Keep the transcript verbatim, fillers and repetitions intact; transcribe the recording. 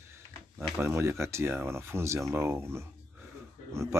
Na hapa ni moja kati ya wanafunzi ambao wamepata.